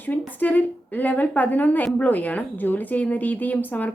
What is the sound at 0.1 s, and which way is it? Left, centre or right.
A woman's voice, left.